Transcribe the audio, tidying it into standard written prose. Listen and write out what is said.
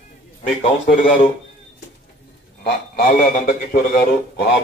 మీ councillor గారు నాల్లా నందకిషోర్ గారు.